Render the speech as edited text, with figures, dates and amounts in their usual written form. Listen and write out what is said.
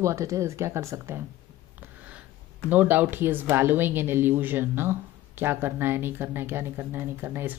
What it is, क्या कर सकते हैं। No doubt he is wallowing in illusion ना, क्या करना है, नहीं करना है, क्या नहीं करना है, नहीं करना है। इस।